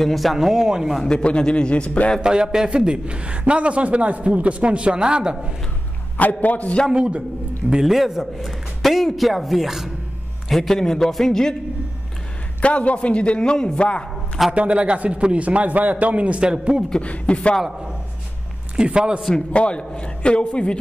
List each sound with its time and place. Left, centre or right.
0.0 s a man's voice: centre
1.0 s a man's voice: centre
2.2 s a man's voice: centre
6.1 s a man's voice: left
6.9 s a man's voice: right
7.8 s a man's voice: centre
12.6 s a man's voice: left
14.5 s a man's voice: right
17.0 s a man's voice: left
18.9 s a man's voice: centre
19.5 s a man's voice: left